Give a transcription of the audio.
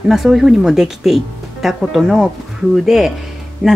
そういうふうにもできていったことの工夫で、